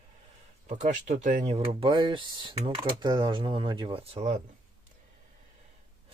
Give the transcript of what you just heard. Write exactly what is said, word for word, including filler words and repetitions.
Пока что-то я не врубаюсь, но как-то должно оно одеваться. Ладно.